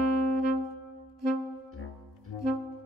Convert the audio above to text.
(no speech)